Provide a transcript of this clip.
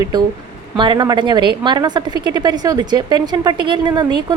വിട്ടു. മരണമടഞ്ഞവരെ മരണ സർട്ടിഫിക്കറ്റ് പരിശോധിച്ച് പെൻഷൻ പട്ടികയിൽ നിന്ന് നീക്കുന്ന.